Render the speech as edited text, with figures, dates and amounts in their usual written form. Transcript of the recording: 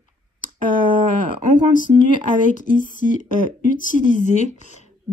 On continue avec ici utiliser.